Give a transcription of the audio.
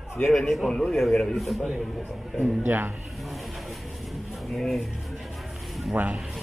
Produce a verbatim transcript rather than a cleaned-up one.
Si hubiera venido con luz, ya hubiera visto, padre. Ya. Bueno.